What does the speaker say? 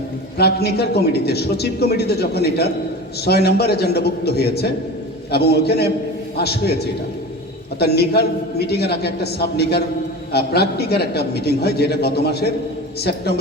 প্রাক নিকার কমিটিতে, সচিব কমিটিতে যখন এটার 6 নম্বর এজেন্ডাভুক্ত হয়েছে এবং ওখানে পাশ হয়েছে এটা, অর্থাৎ নিকার মিটিংয়ের আগে একটা সাব নিকার প্রাক নিকার একটা মিটিং হয়, যেটা গত মাসের সেপ্টেম্বর।